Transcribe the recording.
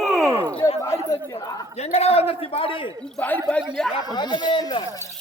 பாடி பாக்கலையா? எங்கடா வந்துருச்சு பாடி? பாடி பாக்கலையா? பார்க்கவே இல்ல.